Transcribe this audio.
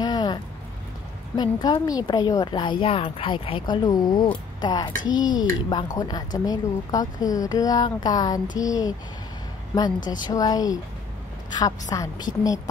มันก็มีประโยชน์หลายอย่างใครๆก็รู้ แต่ที่บางคนอาจจะไม่รู้ก็คือเรื่องการที่ มันจะช่วย ขับสารพิษใน